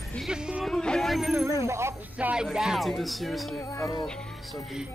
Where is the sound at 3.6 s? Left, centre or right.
Centre.